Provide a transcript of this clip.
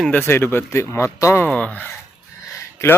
இந்த சைடு 10, மொத்தம் கிலோ.